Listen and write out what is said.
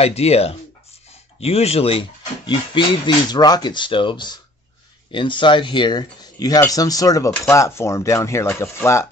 Idea. Usually, you feed these rocket stoves inside here. You have some sort of a platform down here, like a flat.